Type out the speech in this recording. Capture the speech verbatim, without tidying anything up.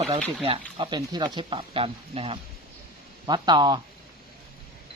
กดติกเนี่ยก็เป็นที่เราใช้ปรับกันนะครับ วัดต่อ